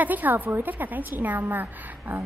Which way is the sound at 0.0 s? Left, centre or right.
Right.